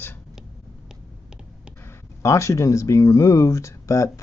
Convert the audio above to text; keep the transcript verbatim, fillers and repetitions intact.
Oxygen is being removed, but